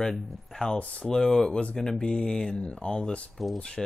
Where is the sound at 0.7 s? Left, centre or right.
Left.